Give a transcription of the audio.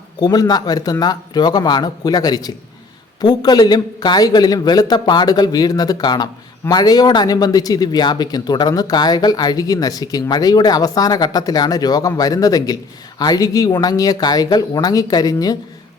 കുമിൾ വരുത്തുന്ന രോഗമാണ് കുലകരിച്ചിൽ. പൂക്കളിലും കായ്കളിലും വെളുത്ത പാടുകൾ വീഴുന്നത് കാണാം. മഴയോടനുബന്ധിച്ച് ഇത് വ്യാപിക്കും. തുടർന്ന് കായകൾ അഴുകി നശിക്കും. മഴയുടെ അവസാന ഘട്ടത്തിലാണ് രോഗം വരുന്നതെങ്കിൽ അഴുകി ഉണങ്ങിയ കായ്കൾ ഉണങ്ങിക്കരിഞ്ഞ്